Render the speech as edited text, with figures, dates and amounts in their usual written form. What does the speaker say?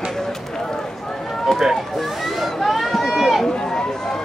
Okay.